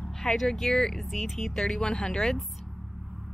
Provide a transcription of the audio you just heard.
Hydro Gear ZT3100s.